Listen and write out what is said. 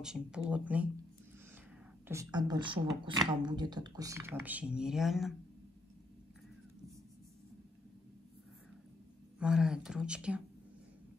Очень плотный. То есть от большого куска будет откусить вообще нереально. Марает ручки.